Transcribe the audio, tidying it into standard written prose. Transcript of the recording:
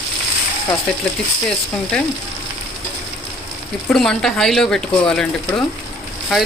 కాస్త ఇట్లా తిప్పేసుకుంటే ఇప్పుడు మంట హైలో పెట్టుకోవాలండి. ఇప్పుడు హై.